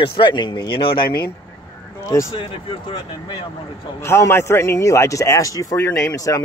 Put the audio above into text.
You're threatening me, you know what I mean? No, I'm saying if you're threatening me, I'm going to call it. How am I threatening you? I just asked you for your name and said I'm